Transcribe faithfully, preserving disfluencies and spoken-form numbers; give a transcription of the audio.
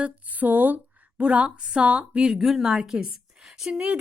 sol, bura sağ, virgül merkez. Şimdi